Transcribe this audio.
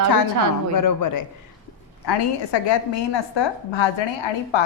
छान होईल. बरोबर आहे. आणि सगळ्यात मेन असतं भाजणे आणि पाक.